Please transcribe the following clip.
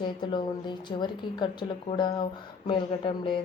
చేతిలో ఉంది. చివరికి ఖర్చులకు కూడా మిగలటం లేదు.